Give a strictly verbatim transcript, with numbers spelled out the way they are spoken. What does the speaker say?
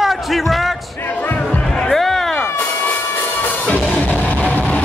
T-Rex! Yeah!